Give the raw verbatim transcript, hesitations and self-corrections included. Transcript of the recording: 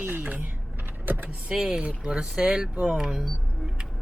Kasi, puro cellphone.